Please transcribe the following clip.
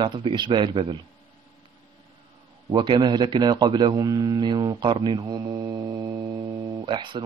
نعطف بإشباع البدل. وكما أهلكنا قبلهم من قرن هم أحسن.